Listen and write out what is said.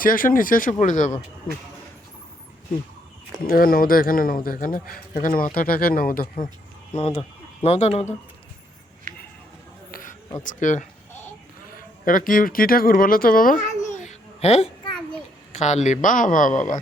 নিচে আসো, নিচে এসে পড়ে যাবো। হুম হুম এবার নাও দে, এখানে নাও দে, এখানে এখানে মাথাটাকে নাও দাও। হ্যাঁ, নাও দাও, নাও দাও, নাও দাও। আজকে এটা কি কি ঠাকুর বলো তো বাবা? হ্যাঁ, কালী। বাহ বাহ বাবা।